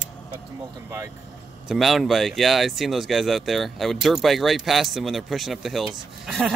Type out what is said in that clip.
But to mountain bike. To mountain bike, yeah, I've seen those guys out there. I would dirt bike right past them when they're pushing up the hills.